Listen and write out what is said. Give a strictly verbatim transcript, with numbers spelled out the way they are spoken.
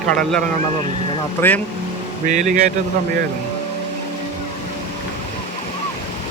കടലിലിറങ്ങണ്ടെന്ന് പറഞ്ഞിട്ട്, കാരണം അത്രയും വേലി കയറ്റുന്ന സമയമായിരുന്നു.